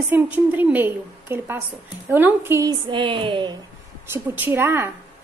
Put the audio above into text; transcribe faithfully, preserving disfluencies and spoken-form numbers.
Um centímetro e meio que ele passou. Eu não quis, é, tipo, tirar.